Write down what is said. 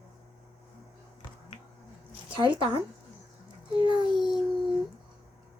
자, 일단 슬라임.